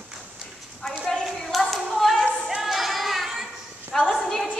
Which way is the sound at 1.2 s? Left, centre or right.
Centre.